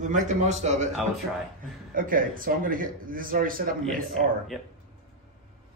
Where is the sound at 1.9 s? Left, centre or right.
Right.